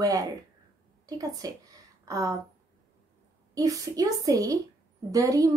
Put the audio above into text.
Where, ঠিক আছে? If you say dari.